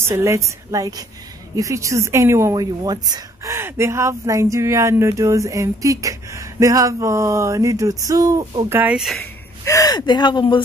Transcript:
Select, like if you choose anyone where you want. They have Nigerian noodles and peak. They have needle too. Oh guys, they have almost.